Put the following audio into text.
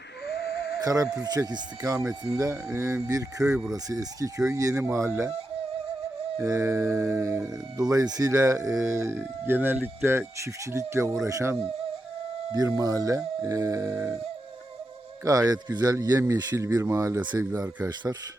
Karapürçek istikametinde bir köy burası. Eski köy, yeni mahalle. Dolayısıyla genellikle çiftçilikle uğraşan bir mahalle. Gayet güzel, yemyeşil bir mahalle sevgili arkadaşlar.